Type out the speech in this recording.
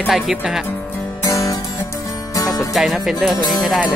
ใต้คลิปนะฮะ ถ้าสนใจนะ Fender ตัวนี้ใช้ได้เลย